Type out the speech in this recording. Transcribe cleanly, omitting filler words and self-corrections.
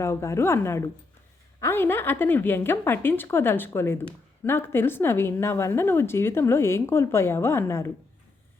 గారు అన్నాడు. ఆయన అతని వ్యంగ్యం పట్టించుకోదలుచుకోలేదు. నాకు తెలుసు నవీన్, నా వలన నువ్వు జీవితంలో ఏం కోల్పోయావో అన్నారు.